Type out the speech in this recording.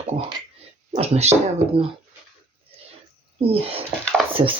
Можна ще одну. І це все.